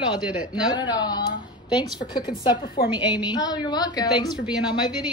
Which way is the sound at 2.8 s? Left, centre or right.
Left.